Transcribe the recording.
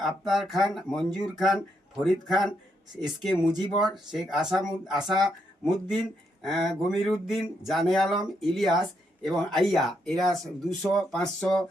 আফতার খান, মঞ্জুর খান, ফরিদ খান, SK Mujibur, Sheikh Asamuddin, Gamiruddin, জানে আলম, ইলিয়াস এবং আইয়া, এরা 200, 500,